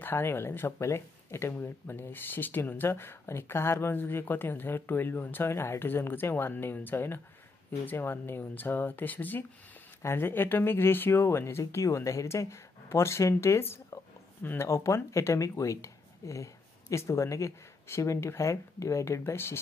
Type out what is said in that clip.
थाहा नै होला नि सबैलाई। एटमिक वेट भने 16 हुन्छ। अनि कार्बनको चाहिँ कति हुन्छ? 12 हुन्छ, होइन? हाइड्रोजनको चाहिँ 1 नै हुन्छ, होइन? यो चाहिँ 1 नै हुन्छ। त्यसपछि हामी चाहिँ एटमिक रेसियो भन्ने चाहिँ के हो भन्दाखेरि चाहिँ percentage upon atomic weight. ए यस्तो गर्ने कि 75 divided by 16।